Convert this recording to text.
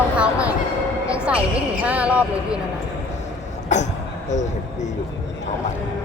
รองเท้าใหม่ ยังใส่ไม่ถึง5 รอบเลยพี่นั่นนะ เออเห็นดีอยู่เท้าใหม่